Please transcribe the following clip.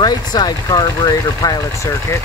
Right side carburetor pilot circuit.